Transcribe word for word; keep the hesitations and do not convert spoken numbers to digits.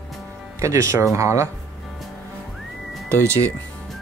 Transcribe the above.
跟住上下啦，對摺。